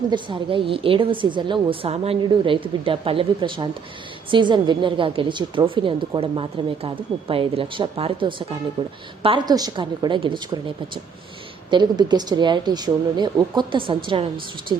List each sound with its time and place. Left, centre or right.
0.1 s a woman's voice: right